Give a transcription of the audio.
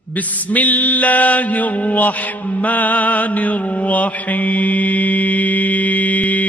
بسم الله الرحمن الرحيم.